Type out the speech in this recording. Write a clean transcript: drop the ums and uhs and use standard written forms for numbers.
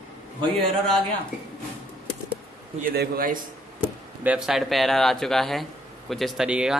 भाई एरर आ गया। ये देखो गाइस, वेबसाइट पे एरर आ चुका है कुछ इस तरीके का।